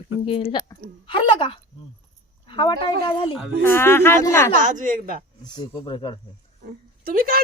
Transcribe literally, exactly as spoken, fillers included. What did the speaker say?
गेलं. हरलं का? हवा टाईट झाली. हा, हारला. अजून एकदा. ते कोपऱ्यात काढ. तुम्ही काय?